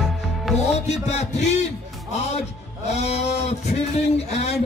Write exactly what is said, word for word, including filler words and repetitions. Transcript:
बहुत ही बेहतरीन आज फील्डिंग एंड।